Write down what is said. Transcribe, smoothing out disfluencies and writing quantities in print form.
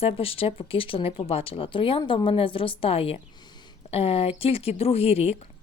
Себе ще поки що не побачила. Троянда в мене зростає тільки другий рік.